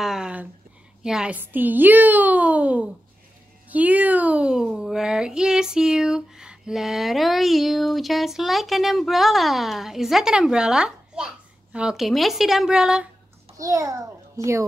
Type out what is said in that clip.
Yeah, it's the U. U. Where is U? Letter U, just like an umbrella. Is that an umbrella? Yes. Okay, may I see the umbrella? U. U.